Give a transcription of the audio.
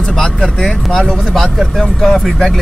से बात करते हैं, वहाँ लोगों से बात करते हैं, उनका फीडबैक।